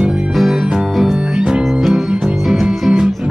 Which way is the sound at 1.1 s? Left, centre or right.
Centre.